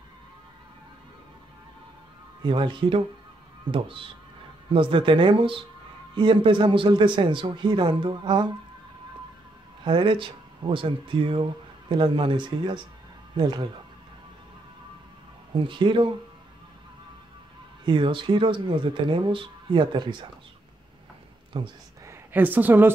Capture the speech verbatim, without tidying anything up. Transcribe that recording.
Y va el giro dos. Nos detenemos y empezamos el descenso girando a la derecha o sentido de las manecillas del reloj. Un giro y dos giros, nos detenemos y aterrizamos. Entonces, estos son los